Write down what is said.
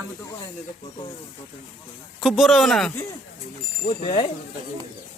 খুব বড় না।